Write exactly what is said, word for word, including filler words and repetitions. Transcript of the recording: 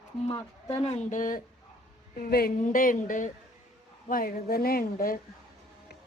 മത്തനുണ്ട്, വെണ്ടയുണ്ട്, വഴുതനയുണ്ട്.